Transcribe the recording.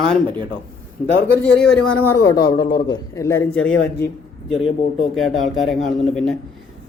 കാണാനും പറ്റും കേട്ടോ. ഇതവർക്കൊരു ചെറിയ വരുമാന മാർഗ്ഗം കേട്ടോ അവിടെ ഉള്ളവർക്ക്. എല്ലാവരും ചെറിയ വഞ്ചിയും ചെറിയ ബോട്ടും ഒക്കെ ആയിട്ട് ആൾക്കാരെ കാണുന്നുണ്ട്. പിന്നെ